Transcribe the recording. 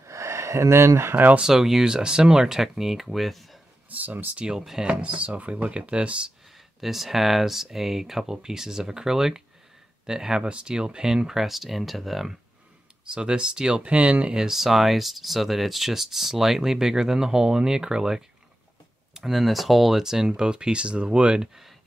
And then I also use a similar technique with some steel pins. So if we look at this, this has a couple pieces of acrylic that have a steel pin pressed into them. So this steel pin is sized so that it's just slightly bigger than the hole in the acrylic. And then this hole that's in both pieces of the wood